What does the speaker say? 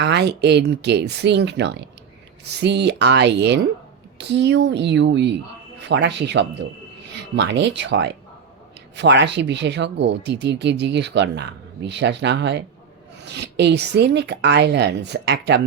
SINK, sink নয়, CINQUE, ফরাসি শব্দ, মানে 6। ফরাসি বিশেষজ্ঞ তিতিরকে জিজ্ঞেস কর না, বিশ্বাস না হয়। এই সিনিক আইল্যান্ডস একটা।